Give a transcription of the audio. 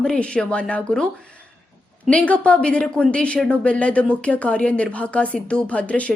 ಅಮರೇಶ್ ನಾಗುರು, ನಿಂಗಪ್ಪ ಬಿದರಕುಂದಿ, ಶರಣು ಬೆಲ್ಲದ ಮುಖ್ಯ ಕಾರ್ಯನಿರ್ವಾಹಕ ಸಿದ್ದು.